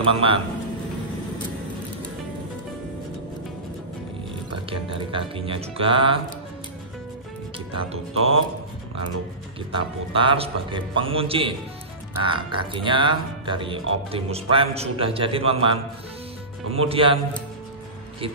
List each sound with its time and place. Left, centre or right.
0.0 s speech: centre
4.6 s speech: centre
7.9 s speech: centre
10.1 s speech: centre
16.7 s speech: centre